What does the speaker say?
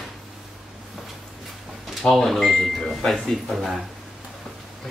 Paula knows the drill. Spicy ปลาร้า.